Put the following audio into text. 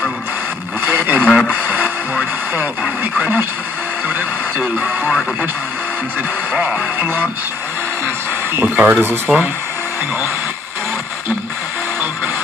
What card is this one?